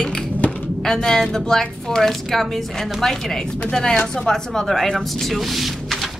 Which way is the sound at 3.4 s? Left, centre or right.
Left.